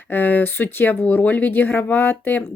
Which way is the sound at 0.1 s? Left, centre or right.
Left.